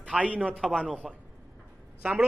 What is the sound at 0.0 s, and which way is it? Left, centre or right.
Speech, centre.